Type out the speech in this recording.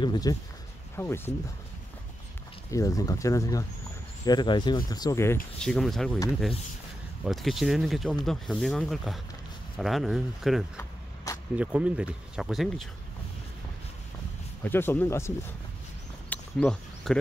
현재 하고 있습니다. 이런 생각 저런 생각 여러 가지 생각들 속에 지금을 살고 있는데 어떻게 지내는 게 좀 더 현명한 걸까 라는 그런 이제 고민들이 자꾸 생기죠. 어쩔 수 없는 것 같습니다. 뭐 그래.